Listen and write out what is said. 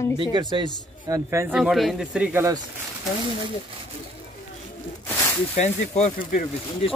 Bigger size and fancy model in the three colors. This fancy 450 rupees. In this.